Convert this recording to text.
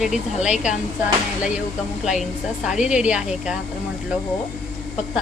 Ready झाला आहे का आमचा, न्यायला येऊ का मग क्लायंटचा, साडी रेडी आहे का? तर म्हटलं हो, फक्त.